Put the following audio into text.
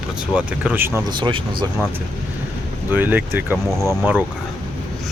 Працювати. Коротше, треба срочно загнати до електрика мого Амарока.